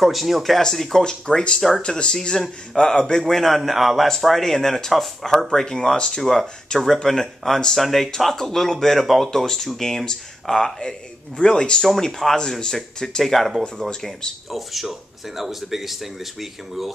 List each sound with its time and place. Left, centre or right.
0.0 s speech: centre
14.5 s speech: centre